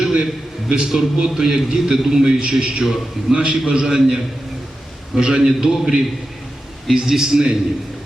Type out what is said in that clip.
Жили безтурботно, як діти, думаючи, що наші бажання, бажання добрі і здійсненні.